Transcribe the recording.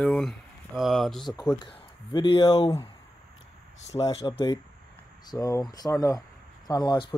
Just a quick video slash update. So I'm starting to finalize putting